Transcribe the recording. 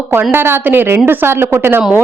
కొండరాతిని 2 సార్లు కొట్టిన.